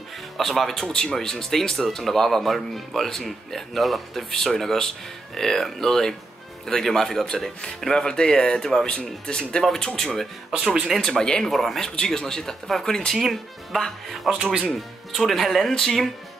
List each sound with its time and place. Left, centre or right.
0.4 s speech: centre
10.5 s speech: right
10.9 s speech: centre
14.3 s speech: centre
14.7 s speech: centre